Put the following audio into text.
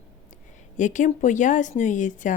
Яким пояснюється.